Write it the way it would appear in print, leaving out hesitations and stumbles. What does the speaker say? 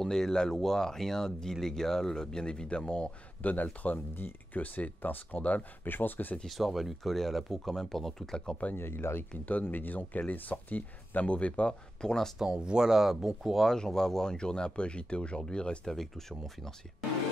La loi, rien d'illégal. Bien évidemment, Donald Trump dit que c'est un scandale, mais je pense que cette histoire va lui coller à la peau quand même pendant toute la campagne à Hillary Clinton, mais disons qu'elle est sortie d'un mauvais pas pour l'instant. Voilà, bon courage, on va avoir une journée un peu agitée aujourd'hui, restez avec nous sur Mon Financier.